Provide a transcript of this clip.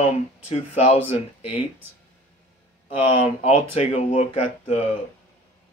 2008. I'll take a look at the